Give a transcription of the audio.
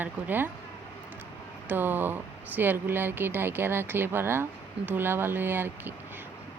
করে। তো চেয়ারগুলো আর কি ঢাইকা রাখলে পারা ধুলা বালু আর কি।